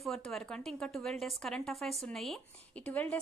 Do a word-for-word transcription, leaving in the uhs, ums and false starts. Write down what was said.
Fourth వరకు, అంటే ఇంకా twelve days current affairs ఉన్నాయి. ఈ ట్వెల్వ్ డేస్.